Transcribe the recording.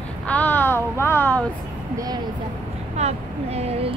Oh wow, there is a